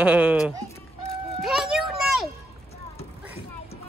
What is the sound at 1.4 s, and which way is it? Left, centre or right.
Children playing, centre.